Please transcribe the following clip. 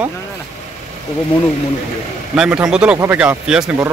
Obo Monu, Monu. Naimwthang bodol rok phaikha PS ni borok.